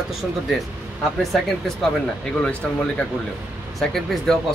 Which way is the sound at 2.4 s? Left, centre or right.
Centre.